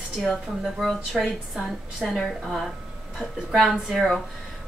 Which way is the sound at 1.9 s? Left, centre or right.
Centre.